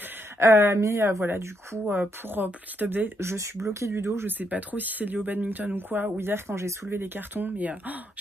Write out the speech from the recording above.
Mais voilà, du coup, pour petit update, je suis bloquée du dos. Je sais pas trop si c'est lié au badminton ou quoi, ou hier quand j'ai soulevé les cartons, mais oh,